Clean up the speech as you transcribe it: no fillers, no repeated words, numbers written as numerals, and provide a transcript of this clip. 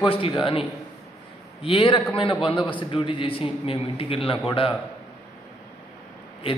పోస్టులు కానీ ఏ రకమైన బందోబస్తు డ్యూటీ చేసి మేము ఇంటికి వెళ్ళినా కూడా.